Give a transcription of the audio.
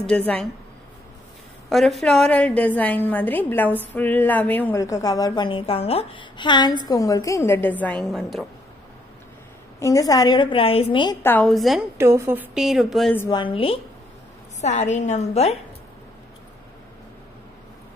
Design, ஒரு floral design மாதிரி blouse ஃபுல்லாகவே உங்களுக்கு கவர் பண்ணியிருக்காங்க. ஹேண்ட்ஸ்க்கு உங்களுக்கு இந்த டிசைன் வந்துடும். இந்த சாரியோட ப்ரைஸ்மே 1250 rupees only. Saree number